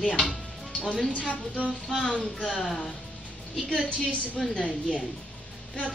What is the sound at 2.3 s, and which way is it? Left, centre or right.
Speech, left.